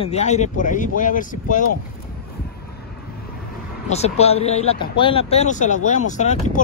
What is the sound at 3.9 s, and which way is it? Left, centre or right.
Speech, left.